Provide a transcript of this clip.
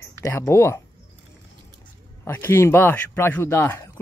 Terra boa. Aqui embaixo, para ajudar,